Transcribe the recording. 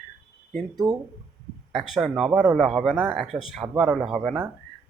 কিন্তু 109 বার হলে হবে না, 107 বার হলে হবে না।